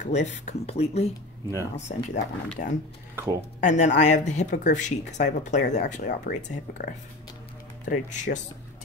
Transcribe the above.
Glyph completely. No. I'll send you that when I'm done. Cool. And then I have the hippogriff sheet because I have a player that actually operates a hippogriff that I just